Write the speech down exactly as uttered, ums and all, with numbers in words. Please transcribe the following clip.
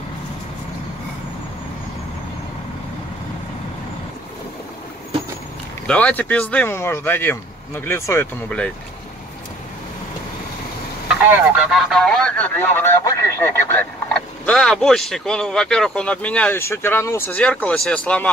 Давайте пизды ему, может, дадим. Наглецу этому, блядь. Какому, который там лазит, ебаные обычники, блядь. Да, обочник. Он, во-первых, он об меня еще тиранулся, зеркало себе сломал.